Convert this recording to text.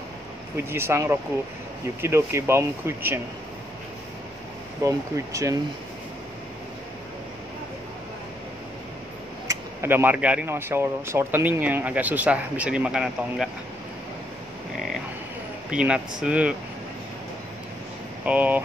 Fuji Sanroku Yukidoki Baumkuchen. Baumkuchen. Ada margarin sama shortening yang agak susah bisa dimakan atau enggak. Nih, peanuts. Oh.